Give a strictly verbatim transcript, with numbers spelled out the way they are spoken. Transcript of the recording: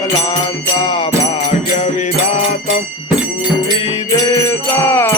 सकलांचा भाग्य विधाता सुविधेचा.